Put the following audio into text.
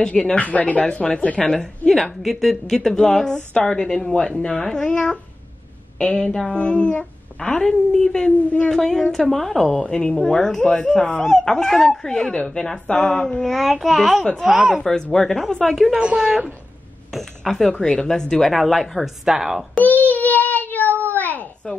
Getting us ready, but I just wanted to kind of, you know, get the vlog started and whatnot. And I didn't even plan to model anymore, but I was feeling creative and I saw this photographer's work and I was like, you know what? I feel creative. Let's do it. And I like her style. So